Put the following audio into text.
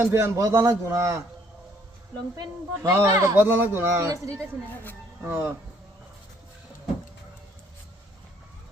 Fan বদলা লাগতো না। Long pant. হ্যাঁ, এটা বদলা লাগতো না। ঠিক আছে, দিতেছি না। হ্যাঁ।